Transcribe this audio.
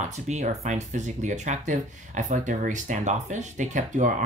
to be or find physically attractive. I feel like they're very standoffish. They kept you at